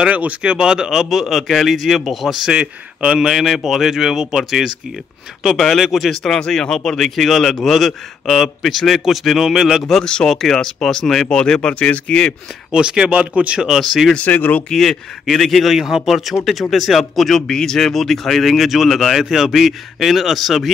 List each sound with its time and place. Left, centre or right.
0.0 s speech: right
0.4 s speech: right
1.1 s speech: centre
6.2 s speech: centre
10.2 s speech: centre
11.7 s speech: left
12.1 s speech: left
12.7 s speech: right
13.1 s speech: right
13.7 s speech: centre
14.3 s speech: left
14.7 s speech: centre
17.5 s speech: centre